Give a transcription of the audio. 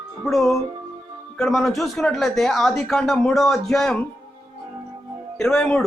ఇప్పుడు ఇక్కడ మనం చూసుకున్నట్లయితే ఆది కాండం 3వ అధ్యాయం 23.